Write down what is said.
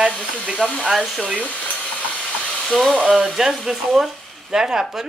This will become, I'll show you. So just before that happens,